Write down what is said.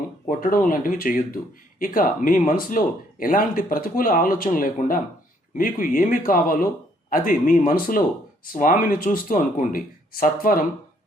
కొట్టడం లాంటివి చేయొద్దు. ఇక మీ మనసులో ఎలాంటి ప్రతికూల ఆలోచన లేకుండా మీకు ఏమి కావాలో అది మీ మనసులో స్వామిని చూస్తూ అనుకోండి. సత్వరం.